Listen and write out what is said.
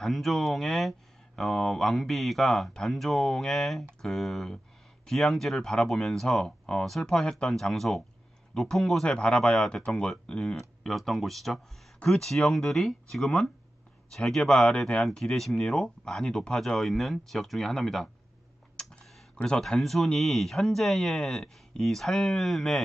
단종의 왕비가 단종의 그 귀양지를 바라보면서 슬퍼했던 장소, 높은 곳에 바라봐야 됐던 였던 곳이죠. 그 지형들이 지금은 재개발에 대한 기대 심리로 많이 높아져 있는 지역 중에 하나입니다. 그래서 단순히 현재의 이 삶의